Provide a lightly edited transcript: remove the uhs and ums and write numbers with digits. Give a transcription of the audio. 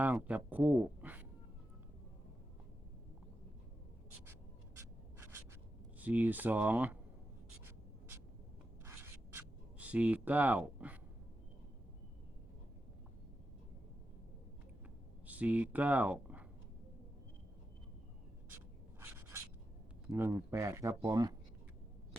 ล่างจับคู่ 42 49 49 18ครับผม